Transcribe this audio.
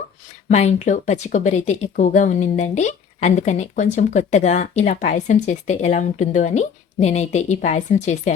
మా ఇంట్లో పచ్చి కొబ్బరి అయితే ఎక్కువగా ఉన్నిందండి. అందుకనే కొంచెం కొత్తగా ఇలా పాయసం చేస్తే ఎలా ఉంటుందో అని నేనైతే ఈ పాయసం చేశాను.